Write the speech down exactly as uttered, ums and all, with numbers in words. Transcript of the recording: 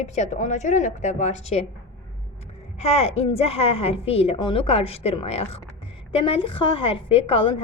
Transkripsiyada ona görə nöqtə var ki, hə, incə hə hərfi ilə onu qarışdırmayaq. Deməli, x hərfi qalın.